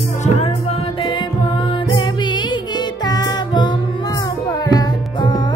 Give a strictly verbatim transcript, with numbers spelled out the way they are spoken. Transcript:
সর্বদেব দেবী Gita ব্রহ্ম পরাৎপর।